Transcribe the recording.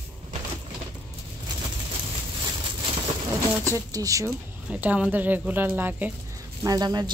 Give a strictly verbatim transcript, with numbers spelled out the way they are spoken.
এটা হচ্ছে টিস্যু, এটা আমাদের রেগুলার লাগে ম্যাডামের।